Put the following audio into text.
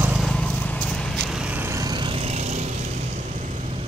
(no speech)